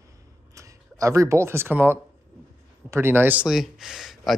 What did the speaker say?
Every bolt has come out pretty nicely. I